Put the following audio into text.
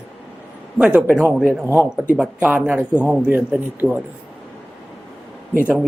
ไม่ต้องเป็นห้องเรียนเอาห้องปฏิบัติการอะไรคือห้องเรียนไปในตัวเลย มีทั้ง